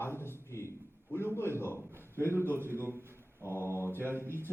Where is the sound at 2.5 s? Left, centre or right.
Right.